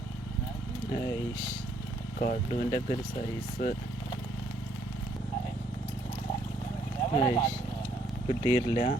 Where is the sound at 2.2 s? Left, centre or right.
Left.